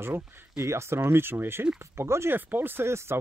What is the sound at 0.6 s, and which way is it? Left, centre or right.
Speech, right.